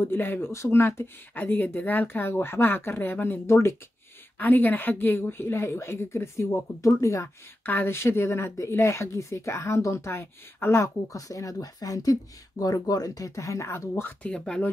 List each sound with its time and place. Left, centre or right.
0.0 s speech: left
1.4 s speech: left
7.6 s speech: left
11.1 s speech: left
14.2 s speech: centre